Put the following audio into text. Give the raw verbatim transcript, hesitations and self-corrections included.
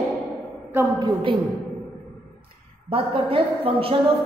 Computing. बात करते हैं फंक्शन ऑफ।